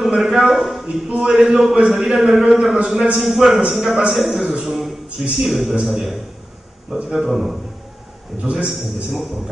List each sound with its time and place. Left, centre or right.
0.0 s a sound: centre
0.8 s a man's voice: centre
4.6 s a sound: centre
5.3 s a man's voice: centre
8.4 s a man's voice: right
8.6 s a man's voice: centre